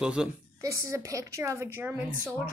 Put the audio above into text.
Close up. This is a picture of a German soldier.